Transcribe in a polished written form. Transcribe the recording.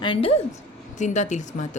And Zinda Tilismath.